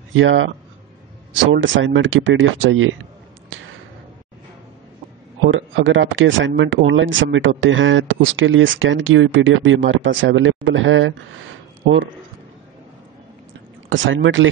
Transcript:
या solved assignment की PDF चाहिए। और अगर आपके assignment online submit होते हैं तो उसके लिए स्कैन की हुई PDF भी हमारे पास अवेलेबल है। और असाइनमेंट।